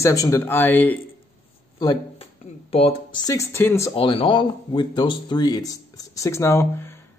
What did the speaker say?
Exception that I bought 6 tins all in all. With those 3, it's 6 now.